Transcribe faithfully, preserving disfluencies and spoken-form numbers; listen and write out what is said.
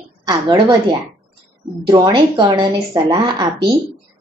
આગળ વધ્યા. દ્રોણે કર્ણને સલાહ આપી.